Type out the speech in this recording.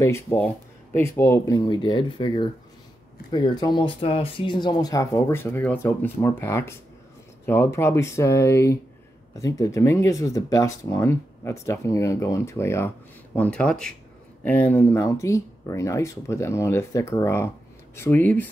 Baseball opening we did. Figure it's almost, season's almost half over, so I figure let's open some more packs. So I would probably say, I think the Dominguez was the best one. That's definitely going to go into a one touch. And then the Mountie, very nice. We'll put that in one of the thicker sleeves.